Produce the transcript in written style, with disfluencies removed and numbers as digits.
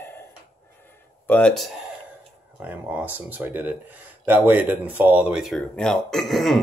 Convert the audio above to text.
But I am awesome, so I did it. That way it didn't fall all the way through. Now,